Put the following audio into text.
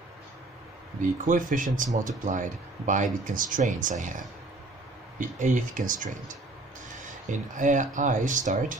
The coefficients multiplied by the constraints I have, the eighth constraint. In I start.